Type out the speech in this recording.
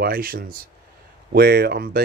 Situations where I'm